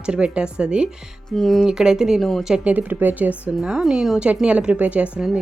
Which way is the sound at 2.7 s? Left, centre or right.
Right.